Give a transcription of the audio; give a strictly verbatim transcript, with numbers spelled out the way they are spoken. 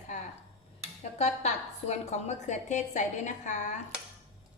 ค่ะ แล้วก็ตัดส่วนของมะเขือเทศใส่ด้วยนะคะ